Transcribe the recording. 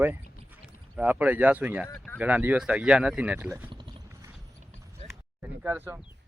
આપણે જાશું અહીંયા, ઘણા દિવસ ગયા નથી ને એટલે નીકળશો.